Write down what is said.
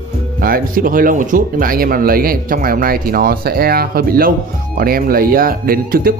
Đấy, ship nó hơi lâu một chút, nhưng mà anh em mà lấy ngay trong ngày hôm nay thì nó sẽ hơi bị lâu. Còn em lấy đến trực tiếp.